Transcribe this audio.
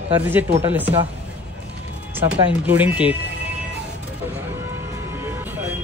कर दीजिए टोटल इसका सबका इंक्लूडिंग केक।